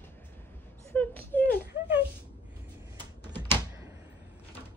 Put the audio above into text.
So cute. Hi.